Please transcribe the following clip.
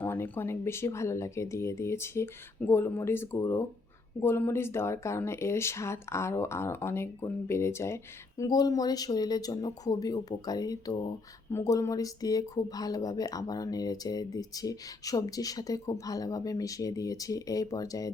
অনেক অনেক বেশি ভালো লাগে। দিয়ে দিয়েছি গোলমরিচ গুঁড়ো। গোলমরিচ দেওয়ার কারণে এর স্বাদ আরও অনেক গুণ বেড়ে যায়। গোলমরিচ শরীরের জন্য খুবই উপকারী। তো গোলমরিচ দিয়ে খুব ভালোভাবে আবারও নেড়ে চেড়ে দিচ্ছি। সবজির সাথে খুব ভালোভাবে মিশিয়ে দিয়েছি। এই পর্যায়ে।